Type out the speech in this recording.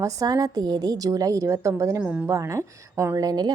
അവസാന തീയതി ജൂലൈ 29-ന് മുമ്പാണ് ഓൺലൈനിൽ.